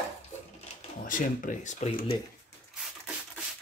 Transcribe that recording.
O, syempre, spray uli.